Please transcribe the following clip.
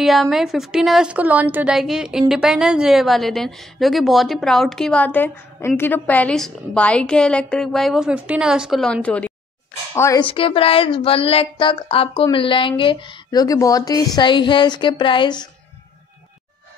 India में 15 अगस्त को launch हो जाएगी, इंडिपेंडेंस डे वाले दिन, जो कि बहुत ही प्राउड की बात है। इनकी जो पहली बाइक है इलेक्ट्रिक बाइक, वो 15 अगस्त को लॉन्च हो रही है और इसके प्राइस 1 लाख तक आपको मिल जाएंगे, जो कि बहुत ही सही है इसके प्राइस।